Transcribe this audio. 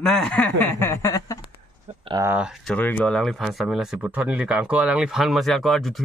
Choro-iklo alangliphan sitame, lasi puthot neli kangko alangliphan masi ako arjuthu.